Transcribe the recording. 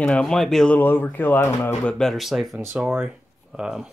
It might be a little overkill, I don't know, but better safe than sorry.